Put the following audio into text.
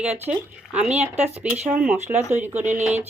গেছে। আমি একটা স্পেশাল মশলা তৈরি করে নিয়েছি।